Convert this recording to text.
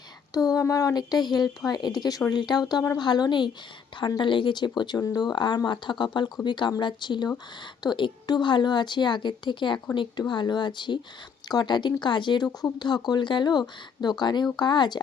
তো আমার অনেকটা হেল্প হয়। এদিকে শরীরটাও তো আমার ভালো নেই, ঠান্ডা লেগেছে প্রচণ্ড, আর মাথা কপাল খুবই কামড়াচ্ছিল। তো একটু ভালো আছি আগের থেকে, এখন একটু ভালো আছি। কটা দিন কাজেরও খুব ধকল গেল, দোকানেও কাজ।